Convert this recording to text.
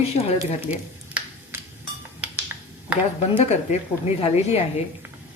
थोडीशी हळद घातली आहे. गॅस बंद करते. फोडणी झालेली आहे.